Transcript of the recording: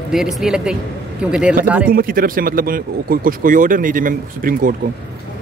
देर इसलिए लग गई क्योंकि देर लगा रहे। हुकूमत की तरफ से मतलब कोई ऑर्डर नहीं थी ma'am supreme court को।